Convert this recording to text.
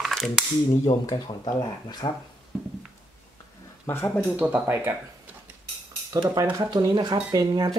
เป็นที่นิยมกันของตลาดนะครับ มาครับมาดูตัวต่อไปกัน ตัวต่อไปนะครับตัวนี้นะครับเป็นงาน